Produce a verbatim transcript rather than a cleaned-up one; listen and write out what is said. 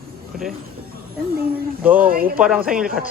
그래. Sunday na lang. 너 오빠랑 생일 같이.